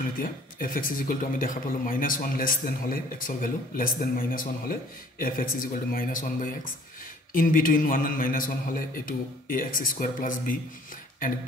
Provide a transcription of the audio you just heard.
এতিয়া f x is equal to আমি দেখা পালোঁ -1 less than হ'লে, এক্সৰ ভেলু less than -1 হ'লে f x is equal to -1 by x, in between 1 and -1 হ'লে এইটো a x square plus b and.